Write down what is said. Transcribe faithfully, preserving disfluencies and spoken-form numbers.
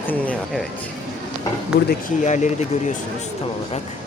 Ne var? Evet. Buradaki yerleri de görüyorsunuz tam olarak.